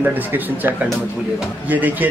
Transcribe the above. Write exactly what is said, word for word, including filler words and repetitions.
अंदर description check करना मत भूलिएगा। ये देखिए।